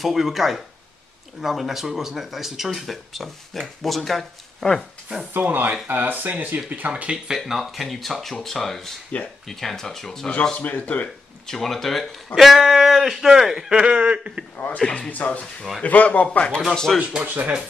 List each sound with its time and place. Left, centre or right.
0.0 s speech: centre
5.5 s speech: right
7.2 s speech: centre
10.6 s speech: left
11.4 s speech: centre; by 14.4 s right
14.8 s speech: centre
15.0 s speech: left
16.3 s speech: centre
16.7 s speech: centre
17.2 s speech: right